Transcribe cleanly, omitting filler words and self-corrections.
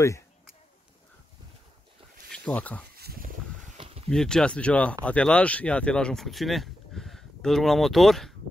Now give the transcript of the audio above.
Și toaca. Mircea se duce la atelaj, ia atelaj în funcțiune, dă drumul la motor.